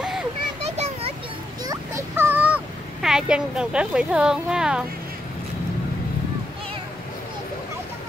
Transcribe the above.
Hai cái chân ở trường trước bị thương. Hai chân tuần trước bị thương phải không?